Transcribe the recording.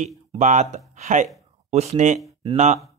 बात है। उसने न।